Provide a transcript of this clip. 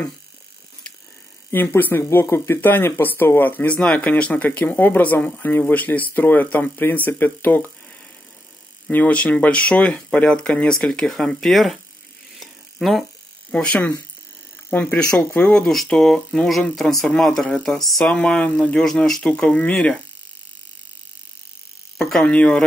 импульсных блоков питания по 100 Ватт. Не знаю, конечно, каким образом они вышли из строя. Там, в принципе, ток не очень большой, порядка нескольких ампер. Но, в общем, он пришел к выводу, что нужен трансформатор. Это самая надежная штука в мире. Пока у нее